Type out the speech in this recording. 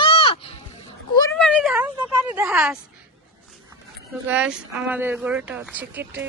কুরবানি দেখাস না কারে দেখাস? তো গাইস, আমাদের গরুটা হচ্ছে কেটে।